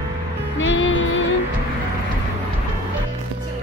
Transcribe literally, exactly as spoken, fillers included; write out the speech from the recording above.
네.